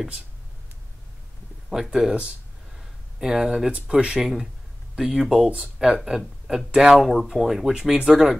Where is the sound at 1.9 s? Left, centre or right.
Centre.